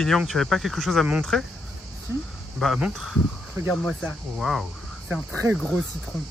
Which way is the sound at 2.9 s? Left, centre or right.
Centre.